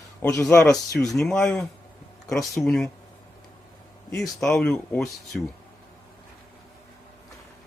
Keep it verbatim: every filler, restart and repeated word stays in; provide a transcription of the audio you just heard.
Отже, зараз цю знімаю красуню і ставлю ось цю.